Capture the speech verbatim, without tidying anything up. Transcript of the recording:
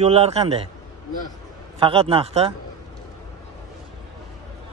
Yo'llari qanday? Naqd. Faqat naqd.